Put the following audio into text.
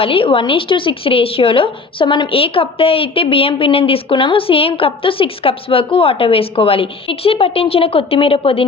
1:6 రేషియోలో. సో మనం ఏ కప్తో అయితే బియ్యం పిండిని తీసుకున్నామో సేమ్ కప్తో 6 కప్స్ వరకు వాటర్ వేసుకోవాలి. మిక్సీ పట్టించిన కొత్తిమీర పుదీనా.